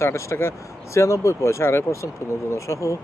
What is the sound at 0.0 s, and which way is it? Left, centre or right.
Speech, left.